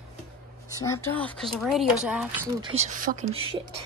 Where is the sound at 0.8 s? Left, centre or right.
Centre.